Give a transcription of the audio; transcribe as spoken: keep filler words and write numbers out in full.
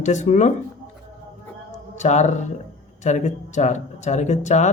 শূন্য, চার, চার একে চার, চার একে চার।